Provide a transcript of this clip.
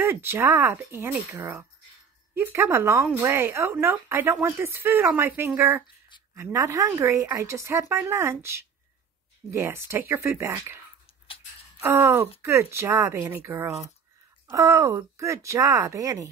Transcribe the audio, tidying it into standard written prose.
Good job, Annie girl. You've come a long way. Oh, nope, I don't want this food on my finger. I'm not hungry. I just had my lunch. Yes, take your food back. Oh, good job, Annie girl. Oh, good job, Annie.